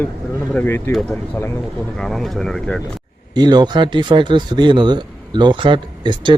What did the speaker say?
വരുന്നിടം വരെ വെയിറ്റ് ചെയ്യും. അപ്പം സ്ഥലങ്ങൾ മൊത്തം ഒന്ന് കാണാമെന്ന് വെച്ചാൽ അതിനിടയ്ക്കായിട്ട്. ഈ ലോക്ഹാർട്ട് ടീ ഫാക്ടറി സ്ഥിതി ചെയ്യുന്നത് ലോക്ഹാർട്ട് എസ്റ്റേറ്റ്.